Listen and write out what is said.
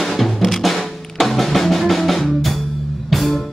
(no speech)